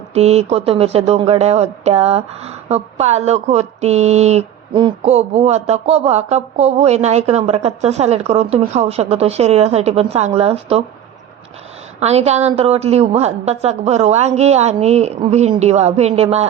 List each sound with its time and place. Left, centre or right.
0.1 s speech: right
11.9 s speech: right